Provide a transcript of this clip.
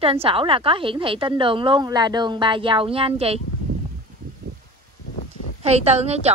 Trên sổ là có hiển thị tên đường luôn, là đường Bà Dầu nha anh chị. Thì từ ngay chỗ